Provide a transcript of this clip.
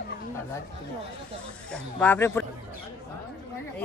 ବାପରେ।